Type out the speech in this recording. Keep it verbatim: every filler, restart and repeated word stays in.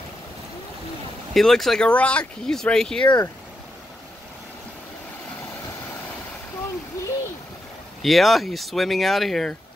He looks like a rock. He's right here. Yeah, he's swimming out of here.